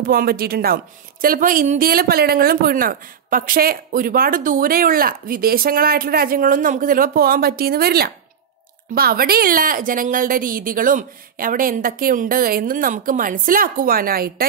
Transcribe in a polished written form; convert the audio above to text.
പോകാൻ പറ്റിയിട്ടുണ്ടാവും. ചിലപ്പോൾ ഇന്ത്യയിലെ പലയിടങ്ങളിലും പോയിട്ടുണ്ടാവും. പക്ഷേ ഒരുപാട് ദൂരെയുള്ള വിദേശങ്ങളായിട്ടുള്ള രാജ്യങ്ങളൊന്നും നമുക്ക് ചിലപ്പോൾ പോകാൻ പറ്റിയെന്ന് വരില്ല. അപ്പൊ അവിടെയുള്ള ജനങ്ങളുടെ രീതികളും അവിടെ എന്തൊക്കെയുണ്ട് എന്നും നമുക്ക് മനസ്സിലാക്കുവാനായിട്ട്.